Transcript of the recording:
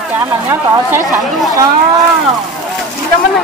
Cav los nyob tod saib tshav ntuj sob.